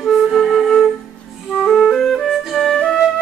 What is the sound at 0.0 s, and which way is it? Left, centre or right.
Flute, centre.